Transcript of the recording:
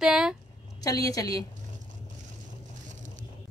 हैं। चलिए चलिए।